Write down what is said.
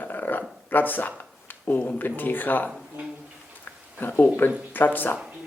รัสสะอูมันเป็นทีฆะ อุเป็นรัสสะ